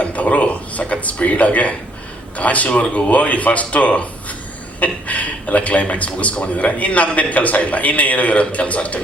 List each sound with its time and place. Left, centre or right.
0.0 s speech: left